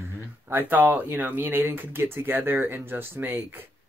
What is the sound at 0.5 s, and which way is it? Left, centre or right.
Speech, right.